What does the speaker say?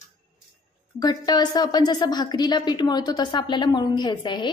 घट्ट असं आपण जसं भाकरीला पीठ मळतो तसं आपल्याला मळून घ्यायचं आहे.